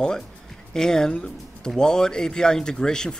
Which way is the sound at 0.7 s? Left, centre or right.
Centre.